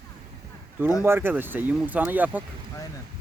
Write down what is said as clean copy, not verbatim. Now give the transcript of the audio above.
Durum bu arkadaşlar. Yumurtanı yapık. Aynen.